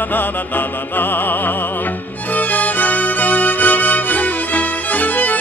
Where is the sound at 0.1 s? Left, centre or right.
Left.